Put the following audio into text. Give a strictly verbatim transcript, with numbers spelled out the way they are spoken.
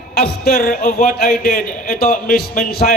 After of what I did, ito, Miss Mensahe.